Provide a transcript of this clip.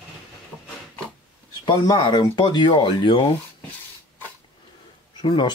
Spalmare un po' di olio sul nostro.